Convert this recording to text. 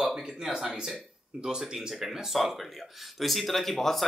आपने कितनी आसानी से 2 से 3 सेकंड में सॉल्व कर लिया। तो इसी तरह की बहुत सारी।